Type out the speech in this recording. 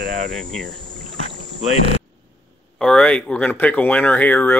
Out in here. Later. All right, we're going to pick a winner here real